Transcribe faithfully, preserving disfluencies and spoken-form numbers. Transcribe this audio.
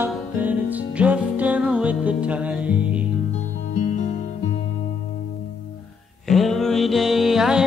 Up and it's drifting with the tide. Every day I